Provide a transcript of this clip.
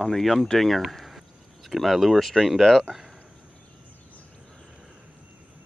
On the Yum Dinger. Let's get my lure straightened out.